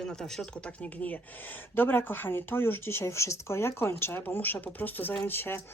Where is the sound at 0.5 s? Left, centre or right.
Left.